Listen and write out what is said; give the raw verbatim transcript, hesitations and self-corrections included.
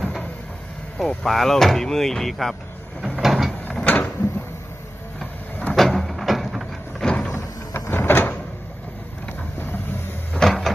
โอ้ป๋าเราฝีมืออีหลีครับ